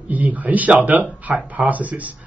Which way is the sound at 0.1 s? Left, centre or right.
Right.